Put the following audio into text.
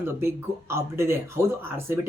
ಒಂದು big update ಇದೆ. ಹೌದು, RCB.